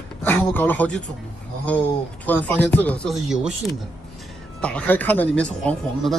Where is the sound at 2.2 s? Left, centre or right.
Centre.